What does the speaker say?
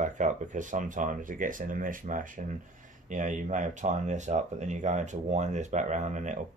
Back up, because sometimes it gets in a mishmash and you know, you may have timed this up, but then you go into wind this back round and it'll